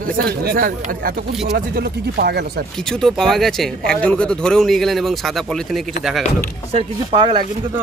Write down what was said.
Sir, এতক্ষণ তল্লাশির জন্য কি কি পাওয়া গেল স্যার? কিছু তো পাওয়া গেছে, একজনকে তো ধরেও নিয়ে গেলেন এবং সাদা পলিথিনে কিছু দেখা গেল। স্যার, কি কি পাওয়া গেল? একজনকে তো।